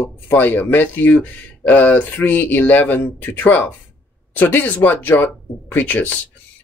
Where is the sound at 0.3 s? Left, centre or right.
Left.